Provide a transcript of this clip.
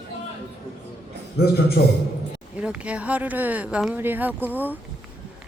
Lose control. 이렇게 하루를 마무리하고.